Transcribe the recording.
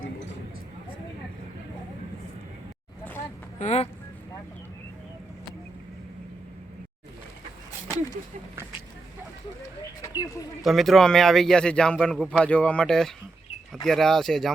હા. તો મિત્રો, અમે આવી ગયા છીએ જામવન ગુફા જોવા માટે. અત્યારે આ છે.